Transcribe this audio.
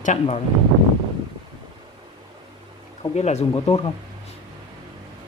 Chặn vào đây. Không biết là dùng có tốt không.